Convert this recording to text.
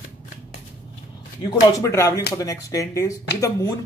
You could also be traveling for the next 10 days. With the moon